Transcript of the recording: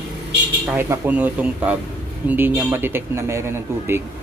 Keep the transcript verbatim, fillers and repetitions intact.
Kahit mapuno itong tub, hindi niya ma-detect na meron ng tubig.